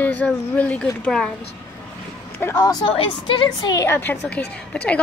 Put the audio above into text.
Is a really good brand. And also, it didn't say a pencil case, but I got